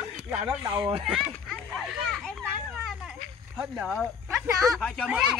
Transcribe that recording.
Gà đất đầu rồi. Em đánh qua này. Hết nợ. Hết nợ. Thôi cho mượn.